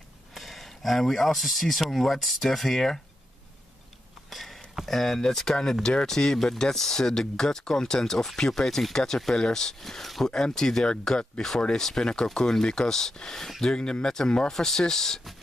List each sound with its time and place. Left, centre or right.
0.3 s speech: centre
4.3 s a sound: centre
4.8 s speech: centre